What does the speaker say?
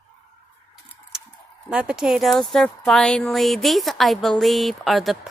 My potatoes, they're finally, these I believe are the